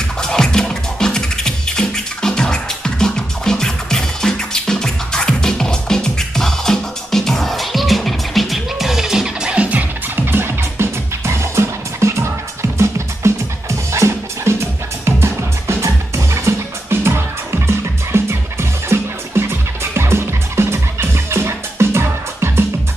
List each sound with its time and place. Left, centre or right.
0.2 s music: centre; by 22.7 s right